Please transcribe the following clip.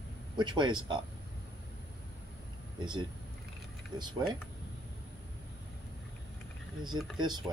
Which way is up? Is it this way? Is it this way?